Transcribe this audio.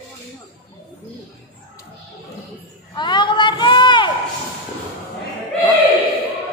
Ayo, Ko Ferdi.